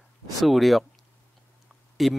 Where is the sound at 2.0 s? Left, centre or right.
Centre.